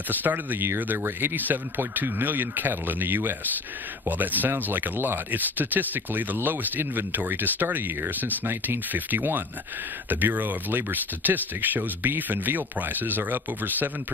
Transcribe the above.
At the start of the year, there were 87.2 million cattle in the U.S. While that sounds like a lot, it's statistically the lowest inventory to start a year since 1951. The Bureau of Labor Statistics shows beef and veal prices are up over 7%